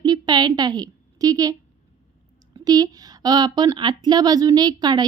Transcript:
आपली पॅन्ट आहे, ठीक आहे, ती आपण आतल्या बाजूने.